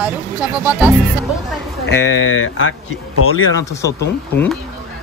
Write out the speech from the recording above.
Já vou botar assim. É, aqui, Poliana, tu soltou um pum.